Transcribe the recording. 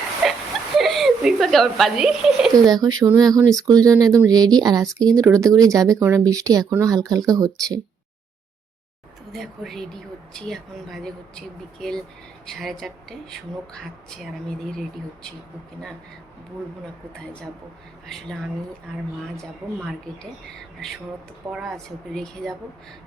দেখছো কেমন পাজি। তো দেখো সোনু এখন স্কুল জন্য একদম রেডি, আর আজকে কিন্তু টোটোতে করেই যাবে, কারণ বৃষ্টি এখনও হালকা হালকা হচ্ছে। তো দেখো রেডি হচ্ছি, এখন বাজে হচ্ছে বিকেল 4:30। সোনু খাচ্ছে আর আমি এদিকে রেডি হচ্ছি। ওকে না বলবো না কোথায় যাব, আসলে আমি আর মা যাব মার্কেটে, আর সোনুর তো পড়া আছে, ওকে রেখে যাব।